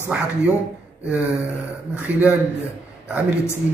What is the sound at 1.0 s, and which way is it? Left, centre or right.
A man's voice, centre.